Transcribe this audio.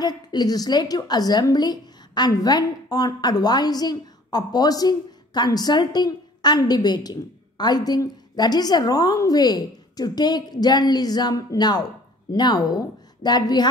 Legislative Assembly and went on advising, opposing, consulting and debating. I think that is a wrong way to take journalism now. Now that we have